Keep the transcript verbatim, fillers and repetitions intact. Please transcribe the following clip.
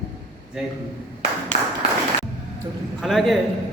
జై హింద్. అలాగే.